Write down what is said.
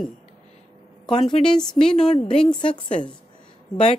Confidence may not bring success, but